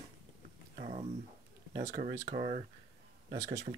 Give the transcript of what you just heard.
NASCAR race car, NASCAR Sprint.